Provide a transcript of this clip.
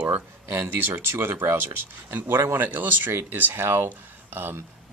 And these are two other browsers. And what I want to illustrate is how